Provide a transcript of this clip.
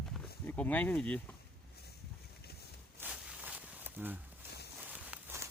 นี่กลมง่ายขึ้นดี